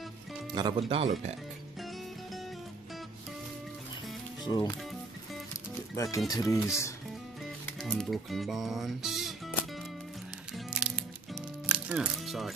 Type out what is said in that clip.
Out of a dollar pack. So get back into these Unbroken Bonds. Sorry.